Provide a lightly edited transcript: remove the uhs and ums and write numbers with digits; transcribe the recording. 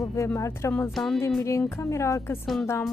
Ve Mert Ramazan Demir'in kamera arkasından.